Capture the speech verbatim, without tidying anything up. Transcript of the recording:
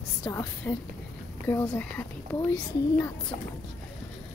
Stuff, and girls are happy, boys not so much.